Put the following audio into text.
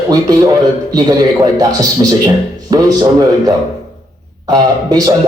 We pay all legally required taxes, Mr. Chair. Based on your income. Based on